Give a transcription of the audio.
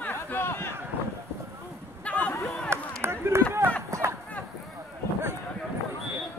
Nou, jongens!